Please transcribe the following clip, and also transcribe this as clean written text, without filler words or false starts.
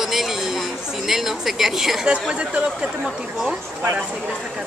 Con él y sin él no sé qué haría. Después de todo, ¿qué te motivó para seguir esta carrera?